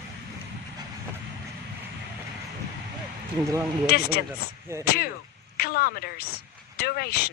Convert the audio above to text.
Menjelang 2 km. Distance 2 kilometers. Duration.